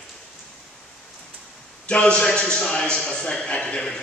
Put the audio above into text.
Does exercise affect academic